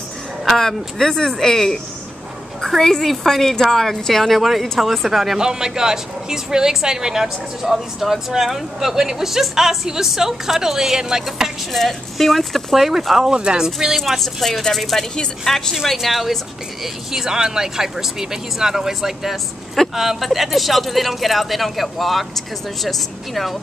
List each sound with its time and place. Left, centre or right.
0.6 s a woman's voice: centre
5.4 s speech: centre
11.7 s speech: centre
13.3 s speech: right
13.9 s speech: centre
14.4 s a woman's voice: centre
15.9 s speech: centre